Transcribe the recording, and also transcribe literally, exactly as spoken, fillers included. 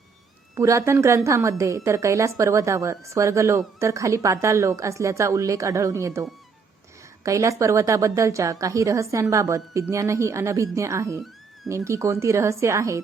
पुरातन ग्रंथामध्ये तर कैलास पर्वतावर स्वर्गलोक तर खाली पाताळ लोक असल्याचा उल्लेख आढळून येतो. कैलास पर्वताबद्दलच्या काही रहस्यांबाबत विज्ञानही अनभिज्ञ आहे. नेमकी कोणती रहस्य आहेत?